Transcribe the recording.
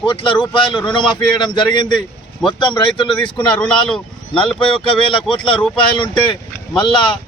కోట్ల రూపాయలు రుణమాఫీ చేయడం జరిగింది. మొత్తం రైతులు తీసుకున్న రుణాలు 41,000 కోట్ల రూపాయలుంటే మళ్ళా